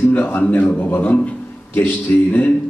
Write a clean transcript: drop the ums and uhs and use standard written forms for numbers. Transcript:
Anne ve babadan geçtiğini.